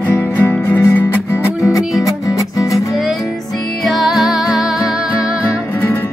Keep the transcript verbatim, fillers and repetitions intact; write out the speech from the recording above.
Unido a mi existencia.